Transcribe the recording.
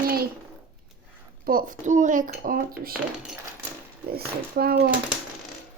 Mniej powtórek. O, tu się wysypało.